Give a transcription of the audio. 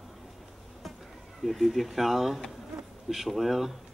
ידיד יקר, משורר.